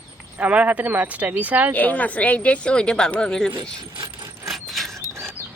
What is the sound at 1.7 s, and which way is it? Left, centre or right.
A woman's voice, centre.